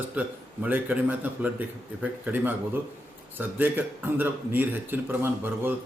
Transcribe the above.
ಅಷ್ಟು ಮಳೆ ಕಡಿಮೆ ಆಯ್ತು, ಫ್ಲಡ್ ಎಫೆಕ್ಟ್ ಕಡಿಮೆ ಆಗ್ಬೋದು. ಸದ್ಯಕ್ಕೆ ಅಂದ್ರೆ ನೀರು ಹೆಚ್ಚಿನ ಪ್ರಮಾಣ ಬರ್ಬೋದು.